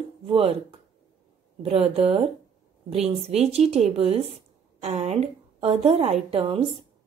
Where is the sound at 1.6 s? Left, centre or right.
Right.